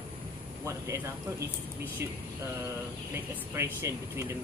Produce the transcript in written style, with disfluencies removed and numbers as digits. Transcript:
One of the example is we should make a separation between the